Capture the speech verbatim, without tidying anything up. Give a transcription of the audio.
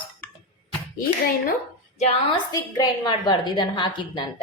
ಈಗ ಇನ್ನು ಜಾಸ್ತಿ ಗ್ರೈಂಡ್ ಮಾಡಬಾರ್ದು ಇದನ್ನು ಹಾಕಿದ ನಂತರ.